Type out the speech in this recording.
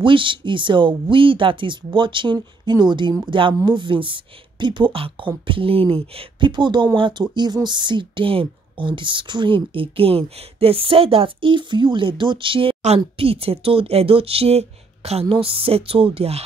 Which is we that is watching, you know, their movies. People are complaining. People don't want to even see them on the screen again. They said that if Yul Edochie and Pete Edochie cannot settle their